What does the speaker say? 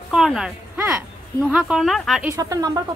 Corner. হ্যাঁ, Noha corner. আর এই শপটার number কত?